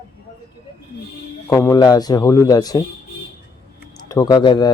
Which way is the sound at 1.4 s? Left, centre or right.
Centre.